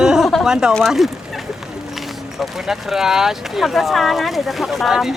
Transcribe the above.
วันต่อวัน ขอบคุณนะครับ ขับช้าๆนะ เดี๋ยวจะขับตาม